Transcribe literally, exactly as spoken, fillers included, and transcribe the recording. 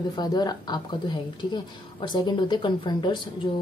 भी फायदा और आपका तो है ही, ठीक है। और सेकंड होते हैं कन्फ्रंटर्स, जो।